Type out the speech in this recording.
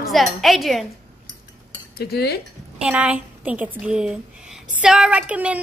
Thumbs up. Adrian. The good? And I think it's good. So I recommend.